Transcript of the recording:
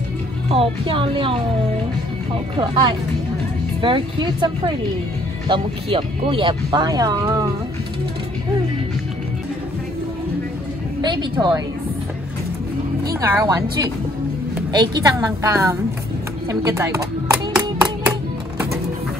好漂亮哦，好可爱。Very cute and pretty. 너무 귀엽고 예뻐요. Baby toys. 婴儿玩具. 애기 장난감. 재밌겠다 이거.